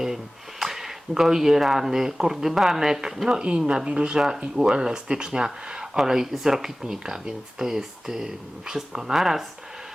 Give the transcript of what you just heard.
Goi rany, kurdybanek, no i nawilża i uelastycznia olej z rokitnika, więc to jest wszystko naraz.